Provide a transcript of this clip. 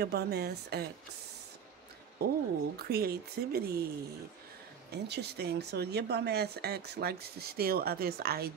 Your bum ass ex. Ooh, creativity. Interesting. So your bum ass ex likes to steal others'